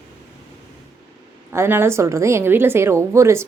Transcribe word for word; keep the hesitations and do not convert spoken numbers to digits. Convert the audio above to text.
அதனால சொல்கிறது, எங்கள் வீட்டில் செய்கிற ஒவ்வொரு ரெசிபி.